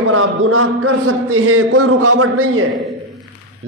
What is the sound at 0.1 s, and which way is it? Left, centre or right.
A man's voice, right.